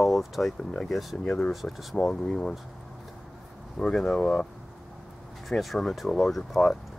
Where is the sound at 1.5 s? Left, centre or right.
Centre.